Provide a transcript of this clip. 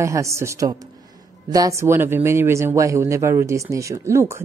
Has to stop. That's one of the many reasons why he will never rule this nation. Look,